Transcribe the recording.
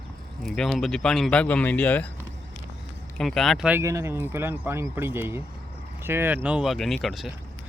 ભેહું બધી પાણીમાં ભાગવા માંડી હવે, કેમ કે 8 વાગે નથી, એને પહેલાં પાણી પડી જાય છે. 9 વાગે નીકળશે.